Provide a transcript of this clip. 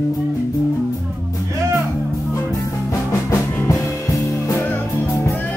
Yeah.